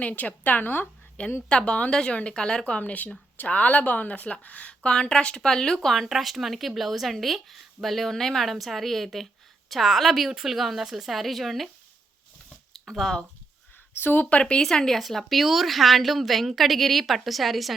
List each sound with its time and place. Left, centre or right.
0.0 s a woman's voice: left
1.5 s speech: left
5.9 s speech: centre
12.9 s speech: centre
13.9 s speech: left
14.3 s speech: left
14.6 s speech: centre